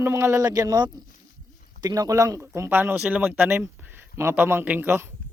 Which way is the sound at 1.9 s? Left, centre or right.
Right.